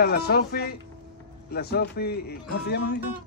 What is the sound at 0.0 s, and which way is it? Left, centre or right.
Speech, left.